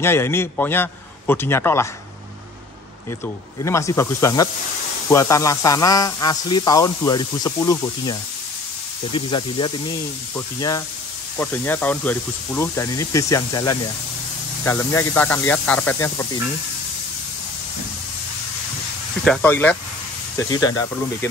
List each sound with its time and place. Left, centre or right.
0.0 s speech: centre
3.6 s speech: centre
19.2 s speech: centre